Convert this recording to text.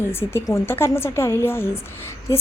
इथे कोणत्या कारणासाठी आलेली आहेस ते.